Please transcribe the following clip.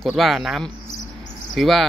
กฏว่าน้ำ ถือว่า